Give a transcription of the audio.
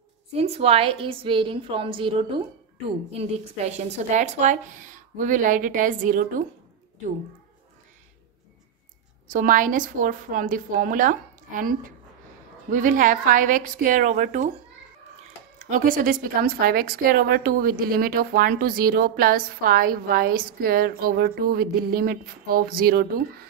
Since y is varying from 0 to 2 in the expression, so that's why we will write it as 0 to 2. So minus 4 from the formula, and we will have 5x square over 2. Okay, so this becomes 5x square over 2 with the limit of 1 to 0 plus 5y square over 2 with the limit of 0 to